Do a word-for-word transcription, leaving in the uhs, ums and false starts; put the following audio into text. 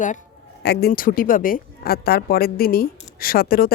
একদিন ছুটি পাবে, আর তার পরের দিনই সতেরো।